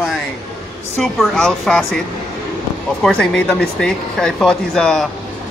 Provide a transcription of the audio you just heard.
My super Alfacid. Of course, I made a mistake. I thought he's a